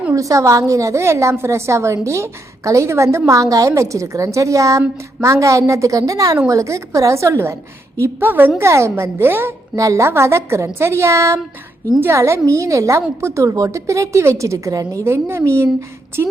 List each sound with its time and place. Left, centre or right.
0.1 s a woman's voice: right
8.2 s a woman's voice: right
8.6 s a woman's voice: right
9.7 s a woman's voice: right
10.1 s a woman's voice: right
11.9 s a woman's voice: right
12.5 s a woman's voice: right
15.0 s a woman's voice: right